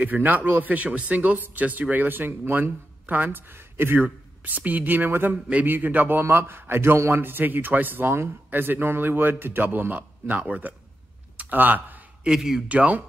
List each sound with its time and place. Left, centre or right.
0.0 s speech: right
12.3 s speech: centre
12.6 s speech: right